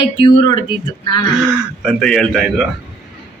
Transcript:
Cure ಹೊಡೆದಿದ್ದು ನಾನು ಅಂತ ಹೇಳ್ತಾ ಇದ್ರು.